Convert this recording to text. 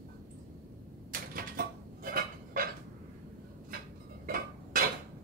(no speech)